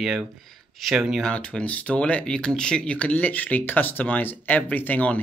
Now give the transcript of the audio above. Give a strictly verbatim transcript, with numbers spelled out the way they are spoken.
Showing you how to install it. You can you can literally customize everything on.